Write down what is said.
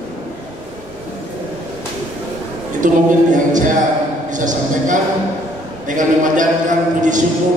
Itu mungkin yang saya bisa sampaikan dengan memanjatkan puji syukur.